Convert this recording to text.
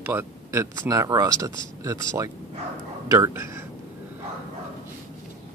But it's not rust, it's like dirt.